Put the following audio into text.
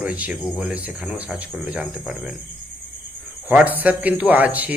রয়েছে গুগলে, সেখানেও সার্চ করলে জানতে পারবেন। হোয়াটসঅ্যাপ কিন্তু আছে।